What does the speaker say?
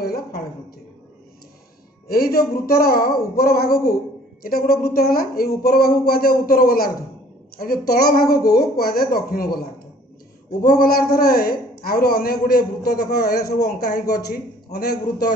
ରହିଲା ଫାଳେ ପୃଥିବୀ। ଏଇ ଯେଉଁ ବୃତ୍ତର ଉପର ଭାଗକୁ, ଏଇଟା ଗୋଟେ ବୃତ୍ତ ହେଲା, ଏଇ ଉପର ଭାଗକୁ କୁହାଯାଏ ଉତ୍ତର ଗୋଲାର୍ଦ୍ଧ, ଆଉ ଯେଉଁ ତଳ ଭାଗକୁ କୁହାଯାଏ ଦକ୍ଷିଣ ଗୋଲାର୍ଦ୍ଧ। ଉଭୟ ଗୋଲାର୍ଦ୍ଧରେ ଆହୁରି ଅନେକ ଗୁଡ଼ିଏ ବୃତ୍ତ ଦେଖ, ଏରା ସବୁ ଅଙ୍କା ହେଇକି ଅଛି, ଅନେକ ବୃତ୍ତ।